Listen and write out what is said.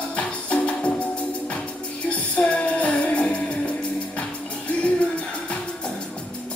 You say, believing.